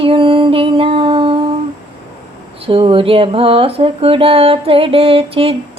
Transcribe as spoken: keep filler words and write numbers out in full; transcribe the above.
యుండిన సూర్యభాసకుడాతడే. చిద్.